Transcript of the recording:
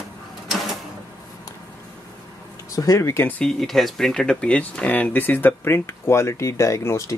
So here we can see it has printed a page, and this is the print quality diagnostic.